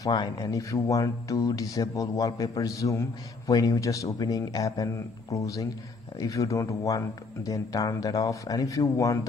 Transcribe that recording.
Fine. And if you want to disable wallpaper zoom when you just opening app and closing, if you don't want, then turn that off. And if you want